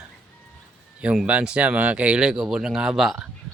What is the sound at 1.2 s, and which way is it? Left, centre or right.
Speech, centre.